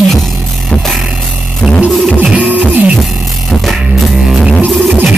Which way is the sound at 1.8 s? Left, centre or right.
Right.